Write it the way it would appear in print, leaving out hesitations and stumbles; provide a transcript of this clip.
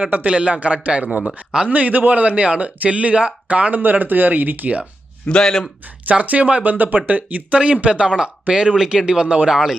ഘട്ടത്തിലെല്ലാം കറക്റ്റായിരുന്നു അന്ന്. ഇതുപോലെ തന്നെയാണ് ചെല്ലുക, കാണുന്നൊരിടത്ത് കയറി ഇരിക്കുക. എന്തായാലും ചർച്ചയുമായി ബന്ധപ്പെട്ട് ഇത്രയും തവണ പേര് വിളിക്കേണ്ടി വന്ന ഒരാളിൽ.